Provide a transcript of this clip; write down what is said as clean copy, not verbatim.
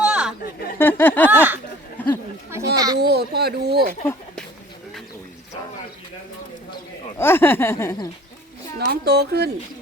พ่อดู พ่อดู น้องโตขึ้น